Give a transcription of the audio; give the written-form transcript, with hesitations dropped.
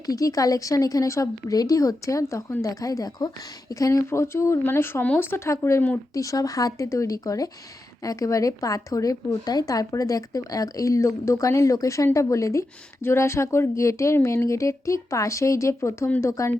কী কী collection এখানে সব ready হচ্ছে তখন দেখাই। দেখো এখানে প্রচুর মানে সমস্ত ঠাকুরের মূর্তি সব হাতে তৈরি করে, একেবারে পাথরে পুরোটাই। তারপরে দেখতে এই দোকানের লোকেশানটা বলে দিই, জোড়াসাঁকোর গেটের মেন গেটের ঠিক পাশেই যে প্রথম দোকান।